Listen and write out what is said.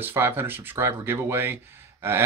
This 500 subscriber giveaway.